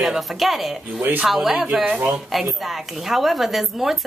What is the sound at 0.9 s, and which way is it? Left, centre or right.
Speech, right.